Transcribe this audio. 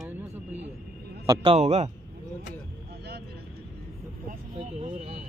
पक्का होगा?